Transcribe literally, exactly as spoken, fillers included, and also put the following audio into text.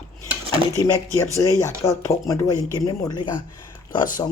อันนี้ที่แม็กเจี๊ยบซื้อให้อยากก็พกมาด้วยยังกินไม่หมดเลยค่ะทอดสอง